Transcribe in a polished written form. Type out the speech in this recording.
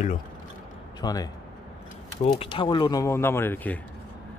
일로 저 안에 이렇게 타고 일로 넘어온단 말이야, 이렇게.